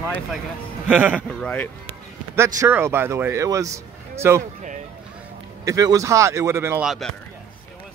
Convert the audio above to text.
Life, I guess. Right. That churro, by the way, it was so. Okay. If it was hot, it would have been a lot better. Yes, it was.